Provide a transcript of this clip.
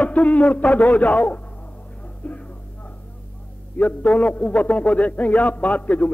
तुम मुर्तद हो जाओ। ये दोनों कुव्वतों को देखेंगे आप बात के जुमले।